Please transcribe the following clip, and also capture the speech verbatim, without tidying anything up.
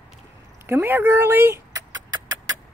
Come here, girlie.